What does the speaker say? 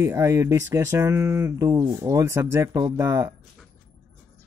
I discussion to all subject of the.